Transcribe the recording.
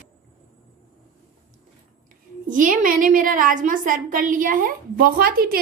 ये मैंने मेरा राजमा सर्व कर लिया है। बहुत ही।